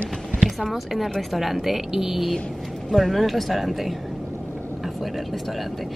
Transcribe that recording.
Estamos en el restaurante y... bueno, no en el restaurante, afuera del restaurante.